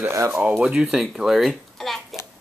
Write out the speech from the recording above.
At all. What'd you think, Larry? I liked it.